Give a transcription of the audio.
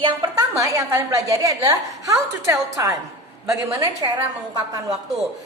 Yang pertama yang kalian pelajari adalah how to tell time. Bagaimana cara mengungkapkan waktu.